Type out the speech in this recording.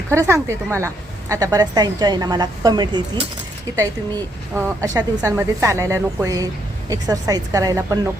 खरं सांगते तुम्हाला, आता बऱ्याच ताईंच्या आहे ना मला कमेंट येते की ताई, तुम्ही अशा दिवसांमध्ये चालायला नको आहे, एक्सरसाइज करायला पण नको.